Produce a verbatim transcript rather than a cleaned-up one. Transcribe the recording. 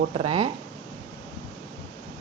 போட்டுறேன்.